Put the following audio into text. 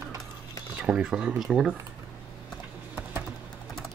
The 25 is the winner.